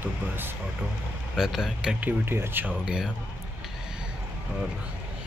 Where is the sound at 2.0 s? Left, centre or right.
Right.